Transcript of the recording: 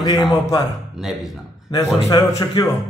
Nije imao para. Ne bi znao. Ne znam šta je očekivao.